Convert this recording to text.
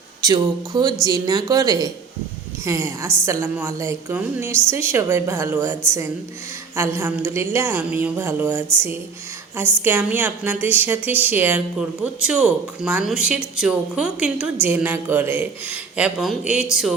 চোখও জেনা করে? হ্যাঁ, আসসালামু আলাইকুম। নিশ্চয়ই সবাই ভালো আছেন। আলহামদুলিল্লাহ, আমিও ভালো আছি। আজকে আমি আপনাদের সাথে শেয়ার করব চোখ, মানুষের চোখও কিন্তু জেনা করে এবং এই চোখ।